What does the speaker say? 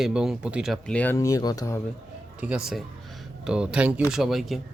এবং প্রতিটা প্লেয়ার নিয়ে কথা হবে, ঠিক আছে? তো thank you সবাইকে।